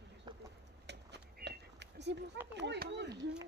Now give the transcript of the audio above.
C'est pour ça qu'elle a.